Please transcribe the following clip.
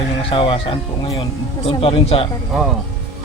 Yung asawa, saan po ngayon? Doon pa rin sa Oo.